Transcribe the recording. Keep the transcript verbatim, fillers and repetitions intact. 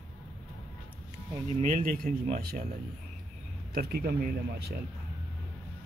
और जी मेल देखें जी, माशाअल्लाह जी, तुर्की का मेल है माशाअल्लाह।